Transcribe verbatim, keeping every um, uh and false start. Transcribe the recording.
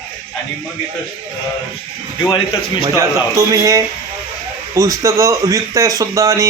आणि मग इथं अं, दिवाळीतच मी स्टॉल म्हणजे आता लावला. तुम्ही हे पुस्तकं विकताय सुद्धा आणि.